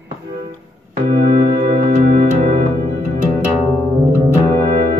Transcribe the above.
(no speech)